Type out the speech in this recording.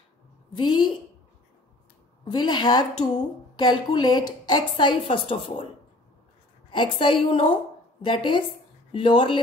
We will have to calculate xi first of all. Xi, you know, that is lower